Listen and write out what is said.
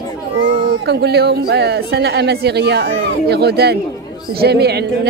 وكنقول لهم سنة امازيغيه غدان لجميع.